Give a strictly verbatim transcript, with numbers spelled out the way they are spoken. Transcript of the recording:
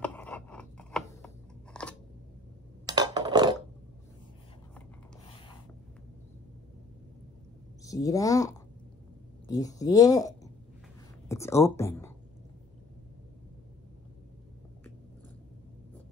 See that? Do you see it? It's open.